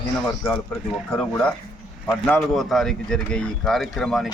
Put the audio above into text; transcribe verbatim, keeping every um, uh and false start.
బలహీన వర్గాలు ప్రతి ఒక్కరూ కూడా పద్నాలుగవ తారీఖు జరిగే ఈ కార్యక్రమానికి.